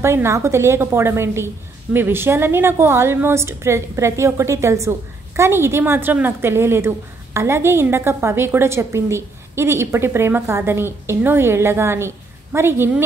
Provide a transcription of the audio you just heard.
పై నాకు తెలియకపోవడం ఏంటి? మీ విషయాలన్నీ నాకు ఆల్మోస్ట్ ప్రతి ఒక్కటి తెలుసు, కానీ ఇది మాత్రం నాకు తెలియలేదు. అలాగే ఇందాక పవి కూడా చెప్పింది ఇది ఇప్పటి ప్రేమ కాదని, ఎన్నో ఏళ్లగా అని. మరి ఇన్ని